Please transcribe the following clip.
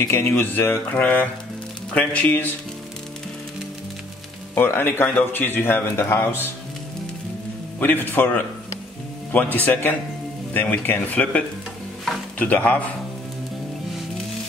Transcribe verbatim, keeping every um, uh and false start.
You can use uh, cream cheese or any kind of cheese you have in the house. We leave it for twenty seconds, then we can flip it to the half.